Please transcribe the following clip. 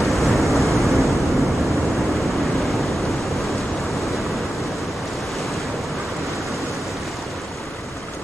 (no speech)